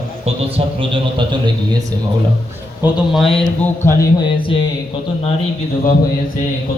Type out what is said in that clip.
কত ছাত্র জনতা চলে গিয়েছে মাওলা, কত মায়ের বুক খালি হয়েছে, কত নারী বিধবা হয়েছে, কত।